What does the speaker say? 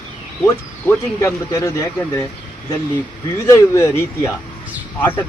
Coaching camp ತೆರೆಯೋದು ಯಾಕೆಂದರೆ ಇದರಲ್ಲಿ ವಿವಿಧ ರೀತಿಯ ಆಟ.